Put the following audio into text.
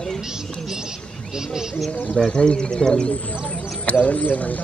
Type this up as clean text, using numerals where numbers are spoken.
बैठा ही।